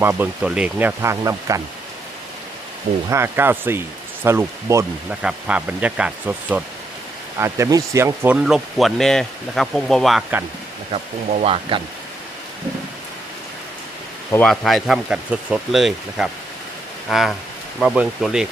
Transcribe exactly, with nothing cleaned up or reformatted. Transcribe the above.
มาเบิ่งตัวเลขแนวทางนำกัน ปู่ ห้าเก้าสี่ สรุปบนนะครับภาพบรรยากาศสดๆ อาจจะมีเสียงฝนรบกวนแน่นะครับ คงบว่ากันนะครับ คงบว่ากัน เพราะว่าทายถ้ำกันสดๆเลยนะครับ อ่า มาเบิ่งตัวเลข